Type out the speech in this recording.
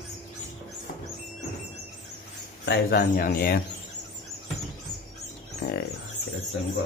再战2年，哎呀，给它整过。